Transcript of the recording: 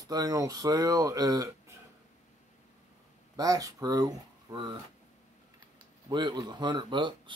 Thing on sale at Bass Pro for, well, it was $100.